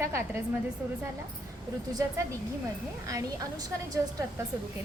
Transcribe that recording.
कात्रजमध्ये सुरू झाला, ऋतुजाचा दिघीमध्ये आणि अनुष्काने जस्ट आत्ता सुरू केलं.